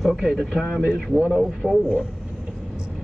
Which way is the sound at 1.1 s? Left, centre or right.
Centre.